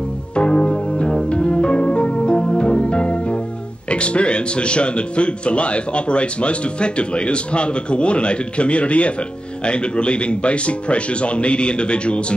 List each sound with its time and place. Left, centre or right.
0.4 s music: left
3.9 s speech: left